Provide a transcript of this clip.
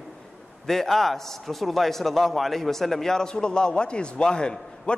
They asked Rasulullah sallallahu alayhi wasallam, Ya Rasulullah, what is wahn? What